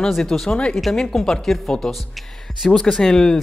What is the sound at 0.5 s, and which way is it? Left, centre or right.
Speech, left.